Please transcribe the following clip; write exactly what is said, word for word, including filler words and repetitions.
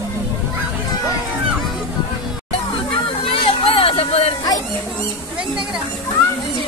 Tú, tú, ni ella puede, vas a poder. Ay, ven negra.